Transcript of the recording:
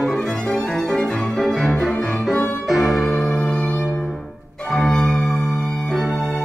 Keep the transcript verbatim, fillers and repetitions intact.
(no speech)